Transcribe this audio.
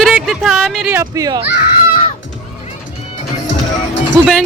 Sürekli tamir yapıyor. Bu ben.